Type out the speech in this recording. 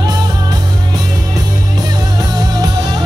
(no speech)